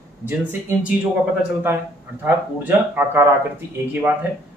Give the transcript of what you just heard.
जिनसे इन चीजों का पता चलता है। अर्थात ऊर्जा, आकार, आकृति एक ही बात है।